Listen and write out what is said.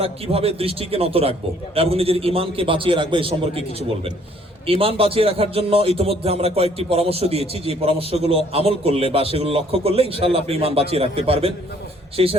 কিভাবে দৃষ্টিকে নত রাখবো এবং নিজের ইমানকে বাঁচিয়ে রাখবো, এই সম্পর্কে কিছু বলবেন। ইমান বাঁচিয়ে রাখার জন্য ইতিমধ্যে আমরা কয়েকটি পরামর্শ দিয়েছি, যে পরামর্শগুলো আমল করলে বা সেগুলো লক্ষ্য করলে ইনশাআল্লাহ আপনি ইমান বাঁচিয়ে রাখতে পারবেন। সেই।